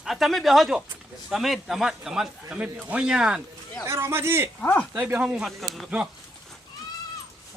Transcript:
આ તમે બેહો છો, તમે બેહો અહીંયા. એ રોમાજી. હા. તમે બેહો, હું વાત કરું છું. જો.